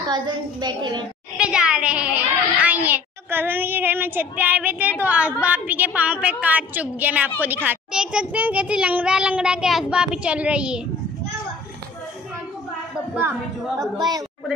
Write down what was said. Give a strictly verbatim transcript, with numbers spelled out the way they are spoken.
Cousin बैठे हुए पे जा रहे हैं, आइए। तो कज़न के घर में छत पे आए हुए थे तो आसबा आपी के पाँव पे कांच चुभ गया। मैं आपको दिखा देख सकते हैं कैसे लंगड़ा लंगड़ा के आसबा आपी चल रही है। बब्बा बब्बा।